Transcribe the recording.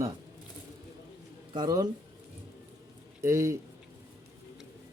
না, কারণ এই।